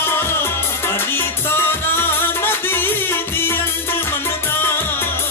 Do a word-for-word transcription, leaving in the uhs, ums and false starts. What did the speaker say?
अली तारा नबी दी अंजुमन दा।